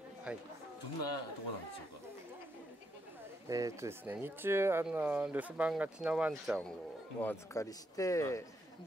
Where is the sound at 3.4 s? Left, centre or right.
Centre.